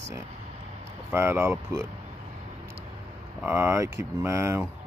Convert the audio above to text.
A $5 put. All right, keep in mind,